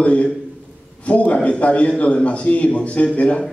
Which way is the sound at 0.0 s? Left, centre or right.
Left.